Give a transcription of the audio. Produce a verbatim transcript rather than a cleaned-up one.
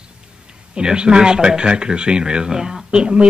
It was Yes, it is marvelous. spectacular scenery, isn't it? Yeah. We